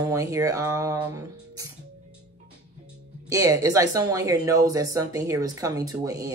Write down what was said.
Someone here, yeah, it's like someone here knows that something here is coming to an end.